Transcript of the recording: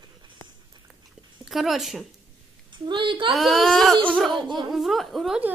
Короче. Вроде как я уже вижу. Вроде.